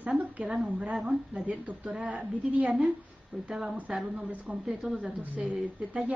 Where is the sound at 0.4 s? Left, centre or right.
Centre.